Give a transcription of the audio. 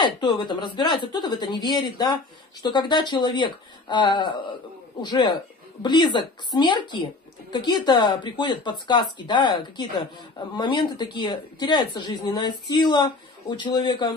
Кто в этом разбирается, кто-то в это не верит, да, что когда человек уже близок к смерти, какие-то приходят подсказки, да, какие-то моменты такие, теряется жизненная сила у человека.